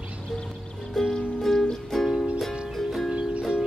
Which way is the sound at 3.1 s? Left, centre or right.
Right.